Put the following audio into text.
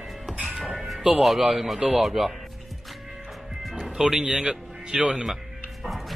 豆腐好吃啊，兄弟们，豆腐好吃啊！偷拎你那个鸡肉，兄弟们。